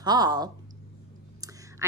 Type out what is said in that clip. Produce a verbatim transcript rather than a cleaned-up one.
Haul.